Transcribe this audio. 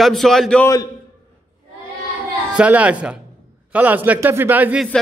كم سؤال دول؟ ثلاثة. خلاص نكتفي بهذه.